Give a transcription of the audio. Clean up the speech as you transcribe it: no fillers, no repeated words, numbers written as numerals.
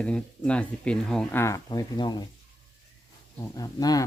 น่าสิเป็นห้องอาบพ่อแม่พี่น้องเลย ห้องอาบน้ำ